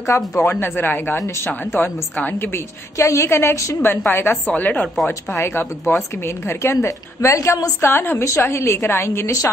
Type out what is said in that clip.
का बॉन्ड नजर आएगा निशांत और मुस्कान के बीच? क्या ये कनेक्शन बन पाएगा सॉलिड और पहुंच पाएगा बिग बॉस के मेन घर के अंदर? वेल, क्या मुस्कान हमेशा ही लेकर आएंगे निशांत?